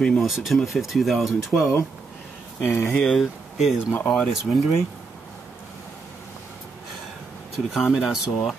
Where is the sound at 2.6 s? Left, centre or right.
Left.